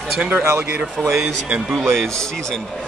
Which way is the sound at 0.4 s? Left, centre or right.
Right.